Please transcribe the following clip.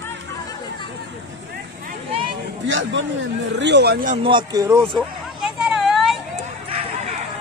Pial, en el río bañando, asqueroso.